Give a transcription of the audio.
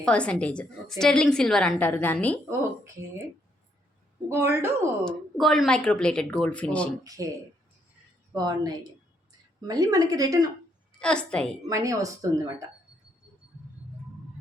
Percentage. Sterling silver అంటారు దాన్ని. Okay, gold. Gold microplated gold finishing. Okay, బాగున్నాయి. మళ్ళీ మనకి రిటర్న్ వస్తాయి. మనీ వస్తుంది అన్నమాట.